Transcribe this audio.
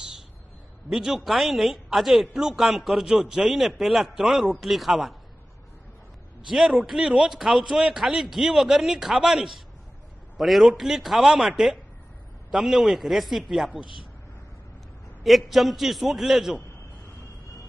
બીજું કાંઈ નહીં, આજે એટલું કામ કરજો, જઈને પેલા 3 રોટલી ખાવાની. જે રોટલી રોજ ખાવ છો એ ખાલી ઘી વગરની ખાવાની છે, પણ એ રોટલી ખાવા માટે તમને હું એક રેસીપી આપું છું. એક ચમચી સૂંઠ લેજો.